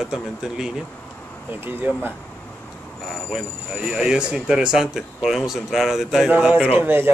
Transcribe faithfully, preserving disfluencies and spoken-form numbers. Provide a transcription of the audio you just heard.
Completamente en línea. ¿En qué idioma? Ah, bueno, ahí, ahí es interesante, podemos entrar a detalle, ¿verdad? No, Es Pero que me.